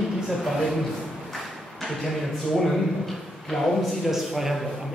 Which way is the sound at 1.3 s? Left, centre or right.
Centre.